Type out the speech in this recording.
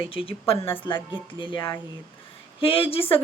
जी 50 लाख घेतलेले आहेत, हे जी सगळी.